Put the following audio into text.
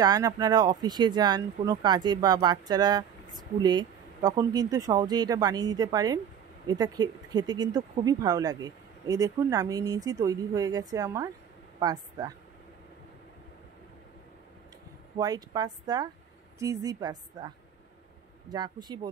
চান আপনারা অফিসে যান কোনো কাজে বা বাচ্চারা স্কুলে, তখন কিন্তু সহজেই এটা বানিয়ে দিতে পারেন। এটা খেতে কিন্তু খুবই ভালো লাগে। এই দেখুন নামিয়ে নিয়েছি, তৈরি হয়ে গেছে আমার pasta, white pasta, cheesy pasta, যা খুশি।